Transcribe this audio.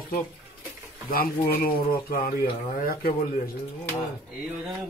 দাম কোনো ওর একটা আড়িয়া একে বললি। এই ওজনে।